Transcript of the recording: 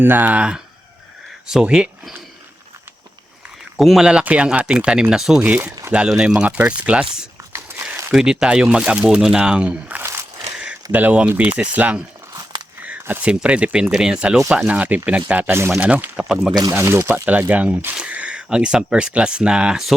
Na suhi. Kung malalaki ang ating tanim na suhi, lalo na yung mga first class, pwede tayo mag-abono ng dalawang beses lang. At siyempre, depende rin sa lupa ng ating pinagtataniman. Ano? Kapag maganda ang lupa, talagang ang isang first class na suhi.